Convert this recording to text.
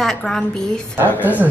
That ground beef. That doesn't